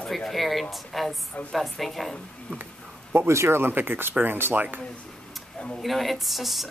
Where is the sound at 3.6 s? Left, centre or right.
Right.